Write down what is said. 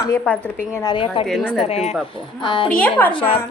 பார்த்துருப்பீங்க, நிறையா கட்டிங்ஸ் தரேன். பார்ப்போம். அப்படியே ஷேர்.